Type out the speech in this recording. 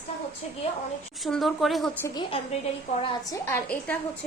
হচ্ছে গিয়ে অনেক সুন্দর করে হচ্ছে গিয়ে এমব্রয়ডারি করা আছে। আর এটা হচ্ছে।